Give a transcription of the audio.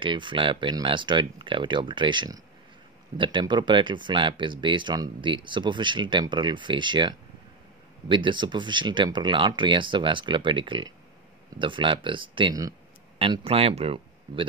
Flap in mastoid cavity obliteration. The temporoparietal flap is based on the superficial temporal fascia with the superficial temporal artery as the vascular pedicle. The flap is thin and pliable with